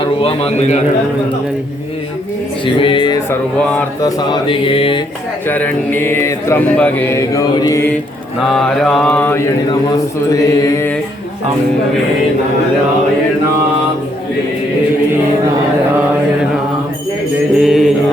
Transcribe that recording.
സർവമംഗളം ശിവേ സർവാർത്ഥസാധികേ ശരണ്യേ ത്ര്യംബകേ ഗൗരി നാരായണി നമസ്തുതേ. അമ്മേ നാരായണ, ദേവി നാരായണ.